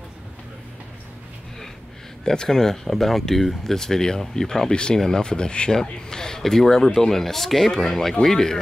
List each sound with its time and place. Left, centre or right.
2.2 s speech: centre